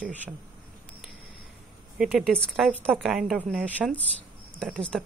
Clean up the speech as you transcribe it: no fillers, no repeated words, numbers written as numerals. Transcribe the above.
It describes the kind of nations, that is the